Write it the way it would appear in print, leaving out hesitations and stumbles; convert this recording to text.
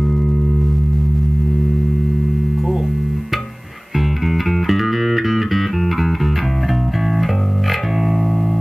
Cool.